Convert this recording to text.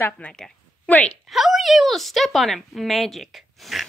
Stop that guy. Wait, how are you able to step on him? Magic.